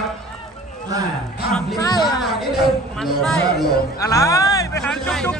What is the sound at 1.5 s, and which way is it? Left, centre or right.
Music, centre.